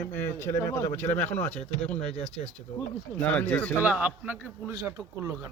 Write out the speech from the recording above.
ছেলে মেয়ে কথা বলছে, ছেলে মেয়ে এখনো আছে তো, দেখুন এই যে এসছে এসছে তো। না না, যে ছেলে তাহলে আপনাকে পুলিশ আটক করলো কেন?